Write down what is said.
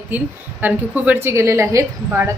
येतील, कारण की खूप वेळचे गेलेले आहेत. बाळ.